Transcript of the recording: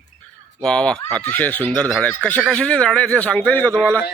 वा वा, अतिशय सुंदर झाड आहेत. कशा कशाचे झाड आहेत हे सांगता येईल का तुम्हाला?